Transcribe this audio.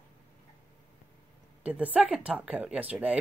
Did the second top coat yesterday.